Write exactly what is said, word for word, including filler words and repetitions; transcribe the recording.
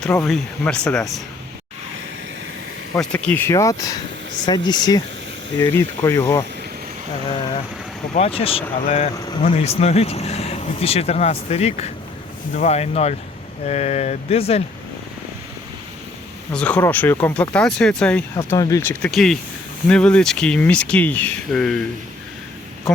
Літровий Мерседес. Ось такий Fiat Sedici. Рідко його е, побачиш, але вони існують. дві тисячі тринадцятий рік, два нуль е, дизель. З хорошою комплектацією цей автомобільчик. Такий невеличкий міський е,